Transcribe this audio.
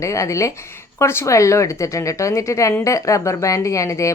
അതിൽ കുറച്ച് വെള്ളം എടുത്തിട്ടുണ്ട് കേട്ടോ. എന്നിട്ട് 2 റബ്ബർ ബാൻഡ് ഞാൻ.